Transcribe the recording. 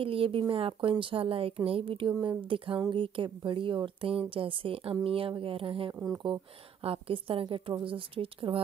के लिए भी मैं आपको इंशाल्लाह एक नई वीडियो में दिखाऊंगी कि बड़ी औरतें जैसे अम्मियाँ वगैरह हैं उनको आप किस तरह के ट्राउज़र स्टिच करवा।